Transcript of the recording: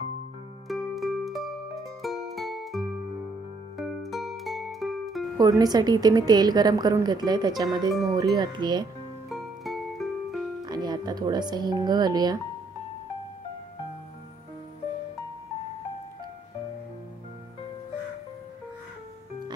फोडणीसाठी इथे मी तेल गरम करून घेतलं आहे, त्याच्यामध्ये मोहरी घातली आहे आणि आता थोडासा हिंग घालूया.